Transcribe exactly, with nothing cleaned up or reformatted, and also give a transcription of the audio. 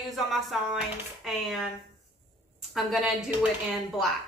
Use on my signs, and I'm gonna do it in black.